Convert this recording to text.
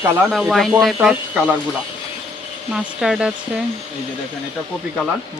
Colour, এটা বা wine টাইপের। কন্ট্রাস্ট কালার গুলা। মাস্টার্ড আছে। এই যে দেখেন, এটা কপি কালার।